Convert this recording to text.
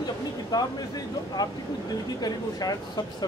अपनी किताब में से जो आपकी कुछ दिल की करीब हो, शायद सब।